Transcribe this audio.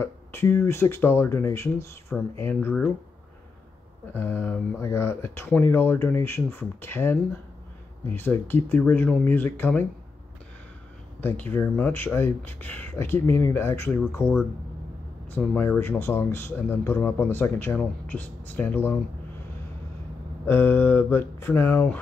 Two $6 donations from Andrew. I got a $20 donation from Ken. And he said, keep the original music coming. Thank you very much. I keep meaning to actually record some of my original songs and then put them up on the second channel, just standalone. But for now,